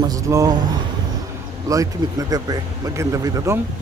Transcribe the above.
אז לא הייתי מתנדב במגן דוד אדום.